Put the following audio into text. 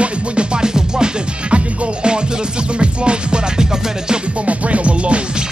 Is when your body's erupting. I can go on till the system explodes, but I think I better chill before my brain overloads.